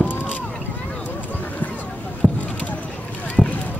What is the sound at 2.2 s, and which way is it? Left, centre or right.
Clip-clop, centre.